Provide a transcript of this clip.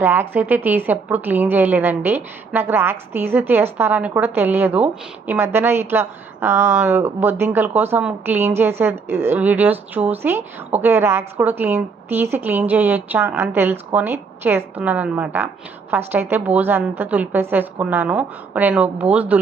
Racks అయితే తీసి ఎప్పుడు క్లీన్ చేయలేదండి. నాకు ర్యాక్స్ తీసి తీస్తారని కూడా తెలియదు. ఈ మధ్యన ఇట్లా బొద్దింకల కోసం క్లీన్ చేసే వీడియోస్ చూసి ఓకే ర్యాక్స్ కూడా తీసి క్లీన్ చేయొచ్చా అని తెలుసుకొని చేస్తున్నాను అనమాట. ఫస్ట్ అయితే బూజు అంతా దులిపేసేసుకున్నాను. నేను బూజు.